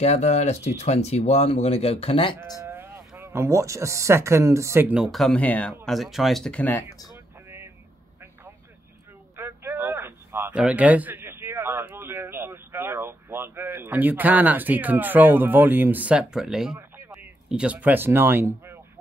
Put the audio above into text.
Together, let's do 21. We're going to go connect and watch a second signal come here as it tries to connect. There it goes. And you can actually control the volume separately. You just press 9.